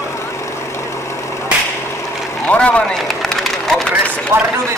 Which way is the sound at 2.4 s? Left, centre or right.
Centre.